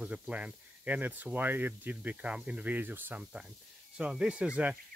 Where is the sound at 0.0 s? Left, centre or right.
Centre.